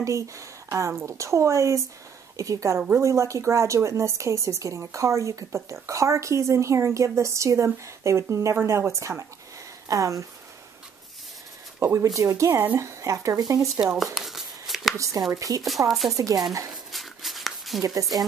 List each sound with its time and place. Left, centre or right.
0.0 s a woman's voice: right
11.8 s a woman's voice: right
13.9 s a sound: centre
15.0 s a woman's voice: right
15.9 s speech: centre
16.2 s a woman's voice: right
16.9 s a sound: centre